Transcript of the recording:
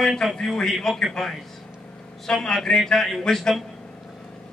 Point of view he occupies. Some are greater in wisdom.